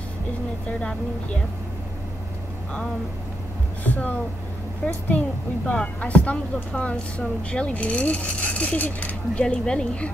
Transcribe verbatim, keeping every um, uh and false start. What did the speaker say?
Isn't it third Avenue? Yeah. Um, so first thing we bought, I stumbled upon some jelly beans. Jelly belly.